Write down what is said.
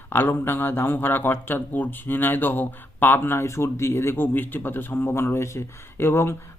আলমডাঙ্গা, দামোহরা, কোটচাঁদপুর, ঝিনাইদহ, পাবনা, ঈশ্বরদী এদিকেও বৃষ্টিপাতের সম্ভাবনা রয়েছে। এবং